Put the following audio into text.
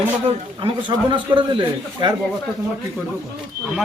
তোমরা তো আমাকে সর্বনাশ করে দিলে, এর ব্যবস্থা তোমরা কি করবে করো। আমার।